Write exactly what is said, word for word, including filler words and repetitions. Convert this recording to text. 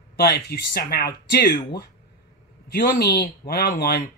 But if you somehow do, you and me, one-on-one,